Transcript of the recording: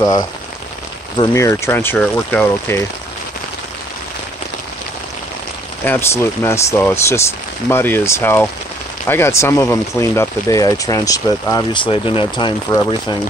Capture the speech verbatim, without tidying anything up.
The Vermeer trencher, it worked out okay. Absolute mess though. It's just muddy as hell. I got some of them cleaned up the day I trenched, but obviously I didn't have time for everything.